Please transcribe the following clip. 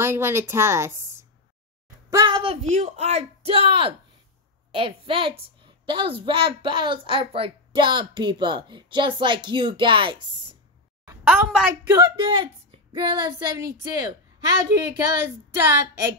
What do you want to tell us? Both of you are dumb! In fact, those rap battles are for dumb people, just like you guys. Oh my goodness! Girl of 72, how do you call us dumb and